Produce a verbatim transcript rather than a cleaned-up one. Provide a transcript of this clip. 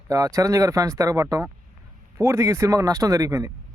చిరంజీవి గారి ఫ్యాన్స్ తిరగబట్టడం, పూర్తిగా ఈ సినిమాకు నష్టం జరిగిపోయింది.